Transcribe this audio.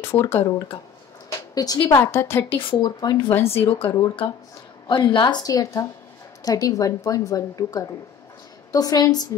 करोड़ का। पिछली बार था 34.10 करोड़ का और लास्ट ईयर था 31.12 करोड़। तो फ्रेंड्स,